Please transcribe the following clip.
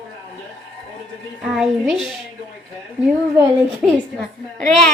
I wish you Merry Christmas.